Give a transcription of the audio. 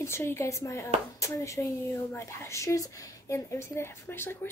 I can show you guys my, I'm showing you my pastures and everything that I have for my select.